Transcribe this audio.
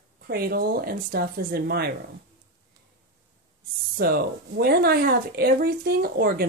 Cradle and stuff is in my room. So when I have everything organized,